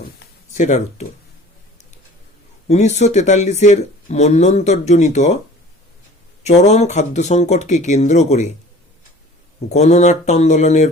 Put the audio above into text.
সেটার উত্তর। 1943-এর মন্বন্তরজনিত চরম খাদ্য সংকটকে কেন্দ্র করে গণনাট্য আন্দোলনের।